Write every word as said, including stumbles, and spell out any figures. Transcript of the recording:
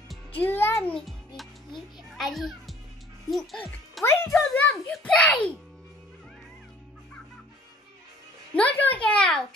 Do you love me? And he, why you don't love me? Play! Not to get out.